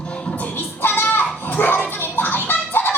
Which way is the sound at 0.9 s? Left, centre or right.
Left.